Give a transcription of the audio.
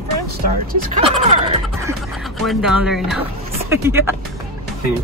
Friend starts his car. $1 lang. So, yeah.